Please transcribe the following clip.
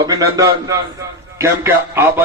અભિનંદન. કેમ કે આ.